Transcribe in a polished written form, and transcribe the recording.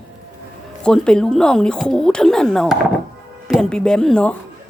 คนเป๋นลูกน้องนี่ครูทั้งนั้นเนาะ เปลี่ยนปี้แบมเนาะ